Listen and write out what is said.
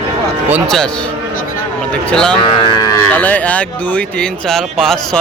50। আমরা দেখছিলাম তাহলে 1, 2, 3, 4, 5, 6।